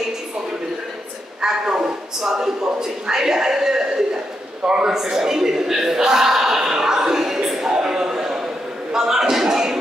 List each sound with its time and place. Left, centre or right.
1.4 s a woman's voice: centre